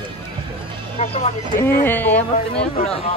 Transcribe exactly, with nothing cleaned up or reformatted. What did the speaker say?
えー、やばくない？ほら。